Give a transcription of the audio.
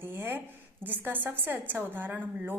है, जिसका सबसे अच्छा उदाहरण हम लोहे।